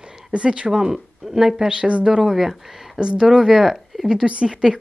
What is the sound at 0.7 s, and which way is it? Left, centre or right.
Speech, centre.